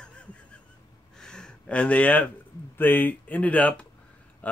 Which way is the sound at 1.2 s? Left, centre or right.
Centre.